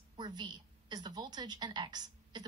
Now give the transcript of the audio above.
Where V is the voltage and X is the